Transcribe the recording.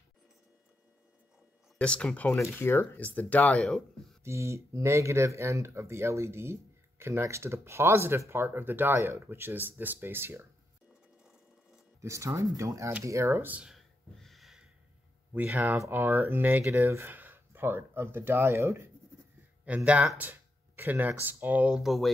This component here is the diode. The negative end of the LED connects to the positive part of the diode, which is this base here. This time, don't add the arrows. We have our negative part of the diode, and that connects all the way